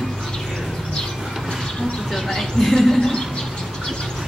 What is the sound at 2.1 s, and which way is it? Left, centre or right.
Speech, centre.